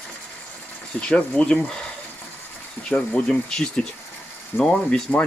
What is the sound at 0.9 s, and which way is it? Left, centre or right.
Speech, centre.